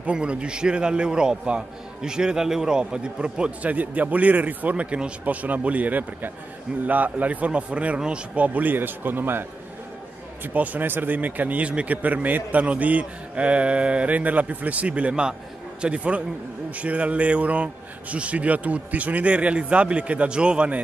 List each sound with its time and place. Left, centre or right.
0.0 s a man's voice: centre
3.7 s speech: right
8.5 s a man's voice: right
10.4 s speech: right